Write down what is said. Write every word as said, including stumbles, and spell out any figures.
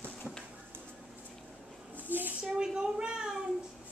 Make sure we go around.